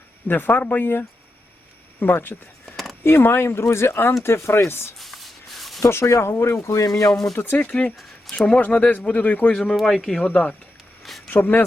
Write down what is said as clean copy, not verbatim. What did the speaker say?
Де фарба є. Бачите. І маємо, друзі, антифриз. То, що я говорив, коли я міняв мотоциклі, що можна десь буде до якоїсь умивайки його дати. Щоб не